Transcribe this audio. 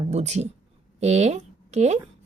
বুঝি, এ কে।